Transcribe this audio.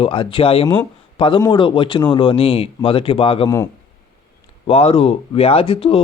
అధ్యాయము 13వ వచనంలోని మొదటి భాగము. వారు వ్యాధితో.